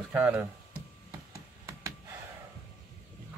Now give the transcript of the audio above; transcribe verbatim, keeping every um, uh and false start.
It's kind of.